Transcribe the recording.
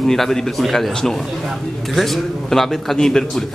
العباد يباركوا لك عليها شنو؟ كيفاش؟ العباد قاعدين يباركوا لك.